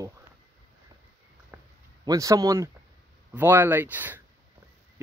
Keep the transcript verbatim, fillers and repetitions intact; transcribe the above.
When someone violates